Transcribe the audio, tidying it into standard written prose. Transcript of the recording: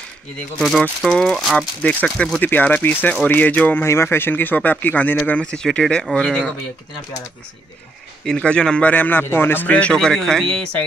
ये देखो। तो दोस्तों आप देख सकते हैं बहुत ही प्यारा पीस है। और ये जो महिमा फैशन की शॉप है आपकी गांधीनगर में सिचुएटेड है। और ये देखो भैया कितना प्यारा पीस है, देखो। इनका जो नंबर है हमने आपको on screen show कर रखा है।